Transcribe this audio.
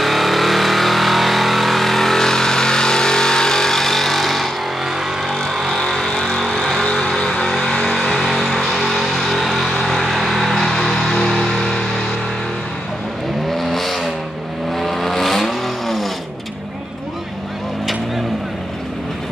(no speech)